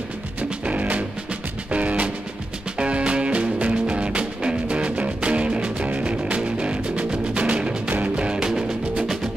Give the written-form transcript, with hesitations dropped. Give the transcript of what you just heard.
(no speech)